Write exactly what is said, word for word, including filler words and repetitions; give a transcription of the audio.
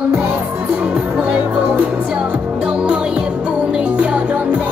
Next level 저 너머의 문을 열어.